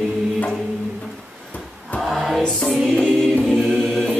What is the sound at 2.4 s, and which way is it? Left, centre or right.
Music, centre.